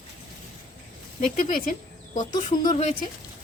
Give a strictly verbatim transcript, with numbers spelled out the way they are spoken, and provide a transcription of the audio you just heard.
দেখতে পেয়েছেন কত সুন্দর হয়েছে।